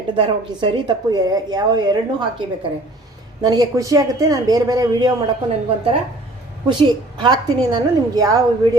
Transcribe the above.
ಕೆಟ್ಟದಾರ ಹಾಕಿ, ಸರಿ ತಪ್ಪು ಯಾವ ಎರಡನ್ನೂ ಹಾಕಿ ಬೇಕಾರೆ. ನನಗೆ ಖುಷಿಯಾಗುತ್ತೆ. ನಾನು ಬೇರೆ ಬೇರೆ ವೀಡಿಯೋ ಮಾಡೋಕ್ಕೂ ನನಗೊಂಥರ ಖುಷಿ. ಹಾಕ್ತೀನಿ ನಾನು ನಿಮ್ಗೆ ಯಾವ ವೀಡಿಯೋ.